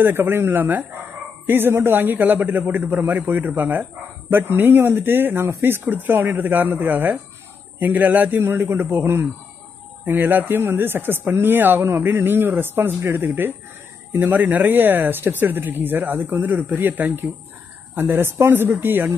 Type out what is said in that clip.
கவலையும் இல்லாமல் ஃபீஸை மட்டும் வாங்கி கல்லாப்பட்டியில் போட்டுட்டு போகிற மாதிரி போயிட்டு இருப்பாங்க. பட் நீங்கள் வந்துட்டு நாங்கள் ஃபீஸ் கொடுத்துட்டோம் அப்படின்றது காரணத்துக்காக எங்களை எல்லாத்தையும் முன்னாடி கொண்டு போகணும், எங்கள் எல்லாத்தையும் வந்து சக்ஸஸ் பண்ணியே ஆகணும் அப்படின்னு நீங்கள் ஒரு ரெஸ்பான்சிபிலிட்டி எடுத்துக்கிட்டு இந்த மாதிரி நிறைய ஸ்டெப்ஸ் எடுத்துட்டு இருக்கீங்க சார். அதுக்கு வந்துட்டு ஒரு பெரிய thank you. அந்த ரெஸ்பான்சிபிலிட்டி அண்ட்